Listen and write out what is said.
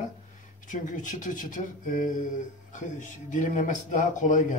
Çünkü çıtır çıtır dilimlemesi daha kolay geldi.